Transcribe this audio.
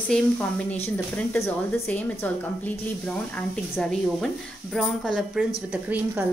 Same combination, the print is all the same. It's all completely brown antique zari woven, brown color prints with the cream color.